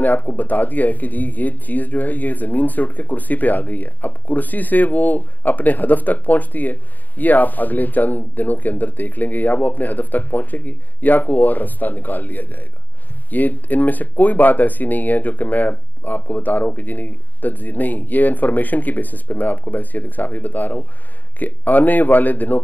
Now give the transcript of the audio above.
आपको बता दिया है कि जी ये चीज़ जो है ये ज़मीन से उठ के कुर्सी पे आ गई है। अब कुर्सी से वो अपने हदफ तक पहुंचती है, ये आप अगले चंद दिनों के अंदर देख लेंगे, या वो अपने हदफ तक पहुंचेगी या कोई और रास्ता निकाल लिया जाएगा। ये इनमें से कोई बात ऐसी नहीं है जो कि मैं आपको बता रहा हूँ कि जी नहीं तजज़िया नहीं, ये इन्फॉर्मेशन की बेसिस पे मैं आपको बहैसियत एक सहाफ़ी बता रहा हूँ कि आने वाले दिनों।